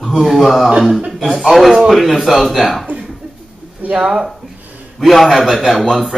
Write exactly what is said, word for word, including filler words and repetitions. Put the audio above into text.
Who um, is always putting themselves down. Yeah. We all have like that one friend.